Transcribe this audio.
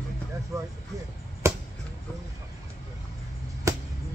That's right. Here.